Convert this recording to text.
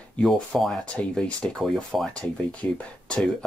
your Fire TV Stick or your Fire TV Cube to